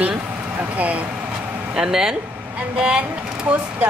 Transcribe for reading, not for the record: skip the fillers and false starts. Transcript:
Okay. And then? And then put the